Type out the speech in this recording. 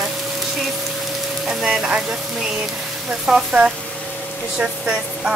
Cheese, and then I just made the salsa. It's just this.